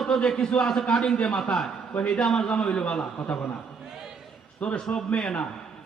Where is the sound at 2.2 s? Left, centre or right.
Centre.